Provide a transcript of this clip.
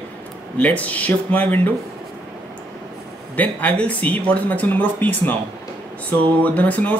Let's shift my window. Then I will see what is the maximum number of peaks now. So the maximum number of